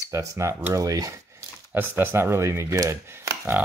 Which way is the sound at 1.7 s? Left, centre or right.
Right.